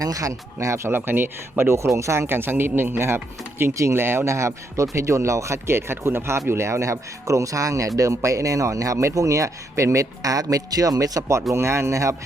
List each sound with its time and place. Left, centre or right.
0.0 s speech: right
0.9 s speech: right
2.2 s a man's voice: right
11.5 s speech: right